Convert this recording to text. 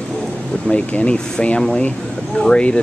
Would make any family a great